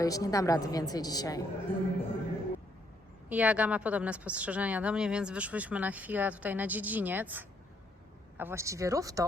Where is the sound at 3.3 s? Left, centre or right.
Centre.